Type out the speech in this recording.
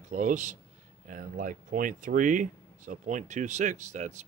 Close. And like 0.3, so 0.26, that's